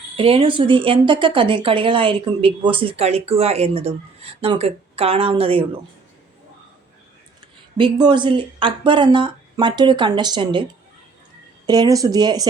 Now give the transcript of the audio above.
രേണു സുധി എന്തൊക്കെ കളികളായിരിക്കും ബിഗ് ബോസിൽ കളിക്കുക എന്നതും നമുക്ക് കാണാവുന്നതേയുള്ളൂ. ബിഗ് ബോസിൽ അക്ബർ എന്ന മറ്റൊരു കണ്ടസ്റ്റൻറ്റ് രേണു സുധിയെ.